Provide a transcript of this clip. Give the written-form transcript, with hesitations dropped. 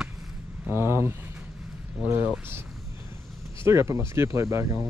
What else? Still got to put my skid plate back on.